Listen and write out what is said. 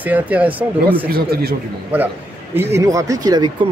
C'est intéressant de voir L'homme le plus intelligent du monde. Voilà. Et nous rappeler qu'il avait